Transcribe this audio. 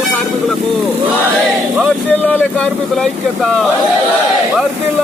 కార్మికులకు వర్ధిల్లాలి, కార్మికుల ఐక్యత వర్ధిల్లాలి.